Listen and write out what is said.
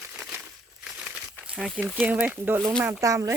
หากินเก่งไปโดดลงน้ำตามเลย